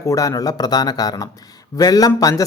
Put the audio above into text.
കൂടാനുള്ള പ്രധാന കാരണം. വെള്ളം,